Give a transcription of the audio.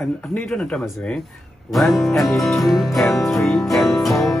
အနှီးအတွက်နဲ့တွက်မယ်ဆိုရင် 1 and 2 and 3 and 4။